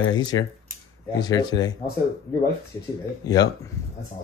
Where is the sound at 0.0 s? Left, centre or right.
Centre.